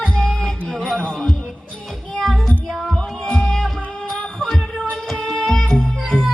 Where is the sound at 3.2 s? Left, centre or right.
Left.